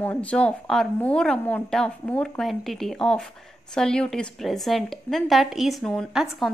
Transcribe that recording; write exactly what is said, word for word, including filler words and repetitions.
Amounts of or more amount of more quantity of solute is present, then that is known as.